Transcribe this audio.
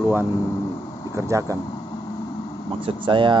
Duluan dikerjakan. Maksud saya.